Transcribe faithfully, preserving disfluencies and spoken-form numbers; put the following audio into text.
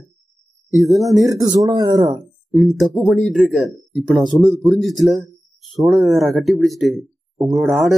இதெல்லாம் நிறுத்து சோனாகாரா, நீ தப்பு பண்ணிக்கிட்டு இருக்க. இப்போ நான் சொன்னது புரிஞ்சிச்சுல? சோனாகாரா கட்டி பிடிச்சிட்டு உங்களோட ஆர்டர்.